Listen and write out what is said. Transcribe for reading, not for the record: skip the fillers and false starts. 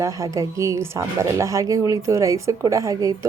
ಹಾಗಾಗಿ ಸಾಂಬಾರೆಲ್ಲ ಹಾಗೆ ಉಳೀತು, ರೈಸು ಕೂಡ ಹಾಗೆ ಇತ್ತು.